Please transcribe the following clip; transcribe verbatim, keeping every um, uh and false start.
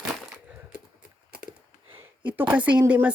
Ito kasi hindi mas